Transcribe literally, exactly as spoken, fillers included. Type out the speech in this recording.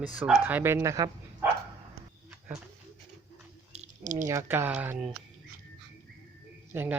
มิตซูไทเบนนะครับ ครับ มีอาการ แรงดัน